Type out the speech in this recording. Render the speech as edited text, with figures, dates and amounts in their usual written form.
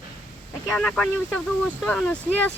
Так я наклонился в другую сторону, слез.